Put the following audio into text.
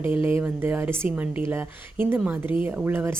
கடையிலே வந்து அரிசி மண்டியில் இந்த மாதிரி உழவர்.